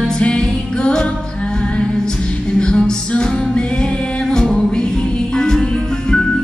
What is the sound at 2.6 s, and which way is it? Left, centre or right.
Music, centre.